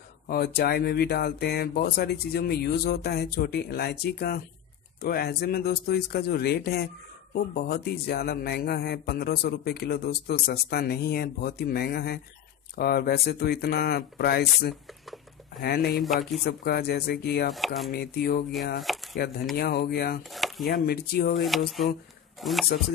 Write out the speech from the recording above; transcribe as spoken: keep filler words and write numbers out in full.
और चाय में भी डालते हैं, बहुत सारी चीज़ों में यूज़ होता है छोटी इलायची का। तो ऐसे में दोस्तों इसका जो रेट है वो बहुत ही ज़्यादा महंगा है, पंद्रह सौ रुपये किलो दोस्तों, सस्ता नहीं है, बहुत ही महंगा है। और वैसे तो इतना प्राइस है नहीं बाकी सबका, जैसे कि आपका मेथी हो गया या धनिया हो गया या मिर्ची हो गई दोस्तों, उन सबसे।